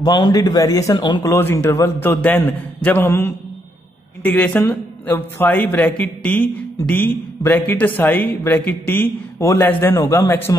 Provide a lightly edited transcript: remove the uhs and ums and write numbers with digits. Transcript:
Bounded variation on close interval, तो then जब हम integration phi bracket t d bracket psi bracket t वो less than होगा maximum.